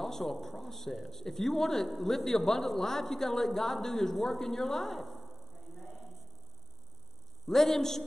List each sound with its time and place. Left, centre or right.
0.0 s speech: centre
7.4 s a man's voice: centre